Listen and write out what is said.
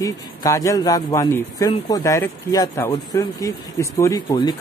थी काजल राघवानी। फिल्म को डायरेक्ट किया था और फिल्म की स्टोरी को लिखा।